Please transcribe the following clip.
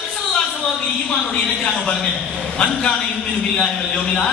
ஸல்லல்லாஹு அலைஹி வஸல்லம் அவர்கள் ஈமானோடு இணைக்கிறாங்க பாருங்க. மன்கான யுமினு பில்லாஹி வல் யௌமில்.